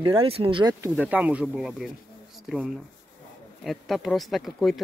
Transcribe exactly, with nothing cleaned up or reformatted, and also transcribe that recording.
Собирались мы уже оттуда, там уже было, блин, стрёмно. Это просто какой-то.